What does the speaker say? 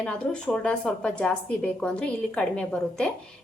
ಏನಾದರೂ ಶೋಲ್ಡರ್ ಸ್ವಲ್ಪ ಜಾಸ್ತಿ ಬೇಕು ಅಂದರೆ ಇಲ್ಲಿ ಕಡಿಮೆ ಬರುತ್ತೆ.